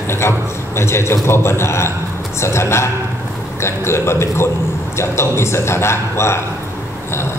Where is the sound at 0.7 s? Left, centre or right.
Left.